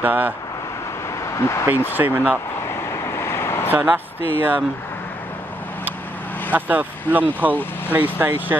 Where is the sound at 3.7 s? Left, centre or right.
Right.